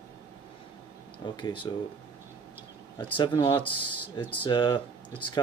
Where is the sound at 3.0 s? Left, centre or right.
Centre.